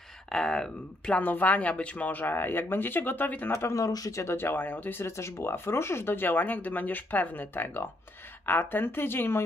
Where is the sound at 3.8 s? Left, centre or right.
Left.